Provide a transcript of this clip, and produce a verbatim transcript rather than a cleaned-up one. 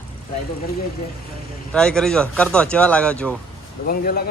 Try તો કરી જોઈએ. ટ્રાય કરી જો, કરતો કેવા લાગે જો. દબંગ જેવો લાગે.